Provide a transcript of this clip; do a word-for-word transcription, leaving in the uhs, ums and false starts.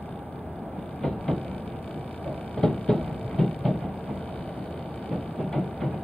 (no speech)